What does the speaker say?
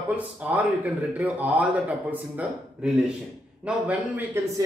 Tuples, or you can retrieve all the tuples in the relation. Now when we can say